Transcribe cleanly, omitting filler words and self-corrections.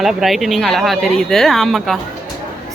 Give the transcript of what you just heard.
நல்லா பிரைட்டனிங் அழகாக தெரியுது. ஆமாக்கா.